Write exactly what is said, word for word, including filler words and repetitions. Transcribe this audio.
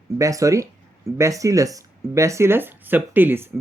बॅ sorry bacillus bacillus subtilis.